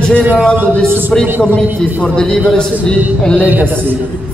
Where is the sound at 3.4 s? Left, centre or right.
Right.